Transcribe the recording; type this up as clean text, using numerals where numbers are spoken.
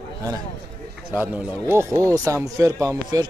Mana родной lar. Oho, samufer, pamufer.